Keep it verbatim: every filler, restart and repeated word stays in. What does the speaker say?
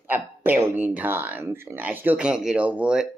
a billion times, and I still can't get over it.